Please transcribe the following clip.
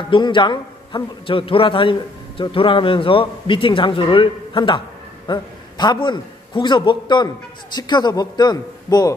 농장 돌아가면서 미팅 장소를 한다. 어? 밥은 거기서 먹던 시켜서 먹던 뭐.